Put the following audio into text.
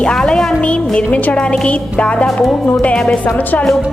ఆలయాన్ని నిర్మించడానికి దాదాపు 150 సంవత్సరాలు.